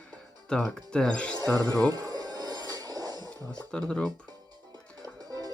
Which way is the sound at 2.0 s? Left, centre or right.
Right.